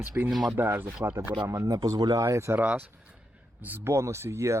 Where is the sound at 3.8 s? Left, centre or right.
Right.